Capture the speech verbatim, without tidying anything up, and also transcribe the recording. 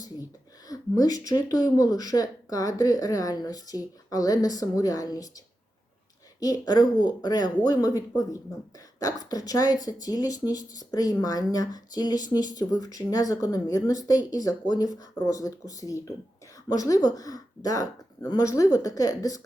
Світ. Ми зчитуємо лише кадри реальності, але не саму реальність. І реагуємо відповідно. Так втрачається цілісність сприймання, цілісність вивчення закономірностей і законів розвитку світу. Можливо, да, можливо, таке.